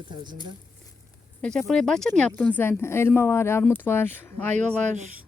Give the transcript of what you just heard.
Tarzında. Recep, buraya bahçe mi yaptın sen? Elma var, armut var, ayva var.